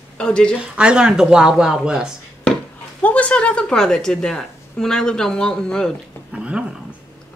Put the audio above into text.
Oh, did you? I learned the Wild Wild West. What was that other bar that did that when I lived on Walton Road? I don't know.